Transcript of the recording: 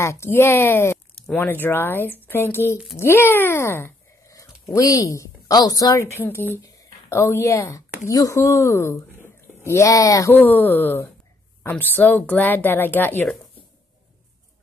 Yeah! Wanna drive, Pinky? Yeah! We. Oh, sorry, Pinky. Oh, yeah. Yoo-hoo! Yeah, hoo! I'm so glad that I got your...